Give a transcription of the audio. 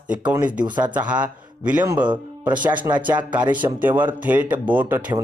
19 दिवसाचा हा विलंब प्रशासनाच्या कार्यक्षमतेवर थेट बोट ठेवणारा.